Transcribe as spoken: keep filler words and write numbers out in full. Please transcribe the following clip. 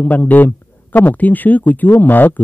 Ban đêm, có một thiên sứ của Chúa mở cửa.